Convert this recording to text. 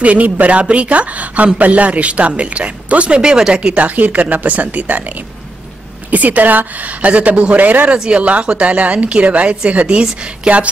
यानी बराबरी का हम पल्ला रिश्ता मिल जाए, तो उसमें बेवजह की ताखीर करना पसंदीदा नहीं। इसी तरह हज़रत अबू हुरैरा रज़ी अल्लाह तआला अन्हु की रवायत से हदीस कि आप।